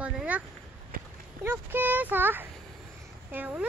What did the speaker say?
거든요. 이렇게 해서 네, 오늘.